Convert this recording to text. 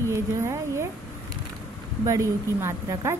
ये जो है ये बड़ी ऊ की मात्रा का।